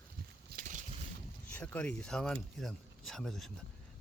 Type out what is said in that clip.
색깔이 이상한 이런 참외도 있습니다.